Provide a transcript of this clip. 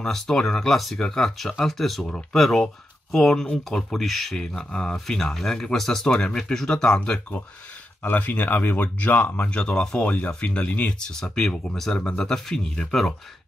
Una storia, una classica caccia al tesoro, però con un colpo di scena finale. Anche questa storia mi è piaciuta tanto, ecco, alla fine avevo già mangiato la foglia fin dall'inizio, sapevo come sarebbe andata a finire, però